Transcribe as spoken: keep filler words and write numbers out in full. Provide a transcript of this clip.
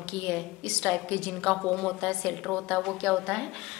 की है, इस टाइप के जिनका होम होता है, शेल्टर होता है, वो क्या होता है?